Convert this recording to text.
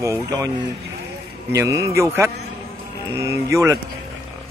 Vụ cho những du khách du lịch.